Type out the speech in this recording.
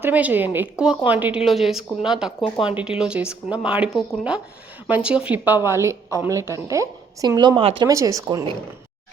మాత్రమే చేయండి. ఎక్కువ క్వాంటిటీలో చేసుకున్నా తక్కువ క్వాంటిటీలో చేసుకున్నా మాడిపోకుండా మంచిగా ఫ్లిప్ అవ్వాలి ఆమ్లెట్ అంటే సిమ్లో మాత్రమే చేసుకోండి.